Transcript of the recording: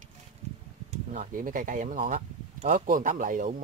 Rồi vậy mới cay cay mới ngon đó. Ớt của thằng Tám lầy đủ.